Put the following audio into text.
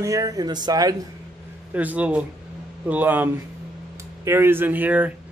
Here in the side, there's little areas in here.